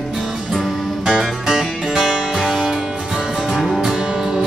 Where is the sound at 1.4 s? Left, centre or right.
Centre.